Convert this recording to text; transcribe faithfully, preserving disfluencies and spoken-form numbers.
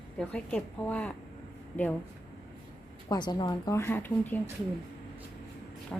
เดี๋ยวค่อยเก็บเพราะว่า เดี๋ยว กว่าจะนอนก็ห้าทุ่มเที่ยงคืน ตอน